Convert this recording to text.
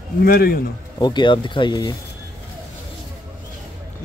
Numero uno. Okay, आप दिखाइए ये।